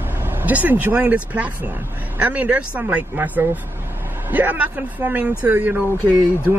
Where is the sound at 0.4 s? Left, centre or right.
Right.